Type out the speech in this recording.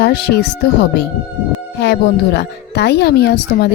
তার শেষ তো হবেই। হ্যাঁ বন্ধুরা, তাই আমি আজ তোমাদের।